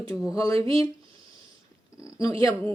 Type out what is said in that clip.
В голові. Ну, я